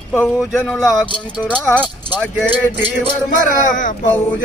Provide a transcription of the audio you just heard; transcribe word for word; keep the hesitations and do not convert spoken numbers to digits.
బహుజనుల గొంతురా భాగ్యరెడ్డి వర్మరా బహుజ.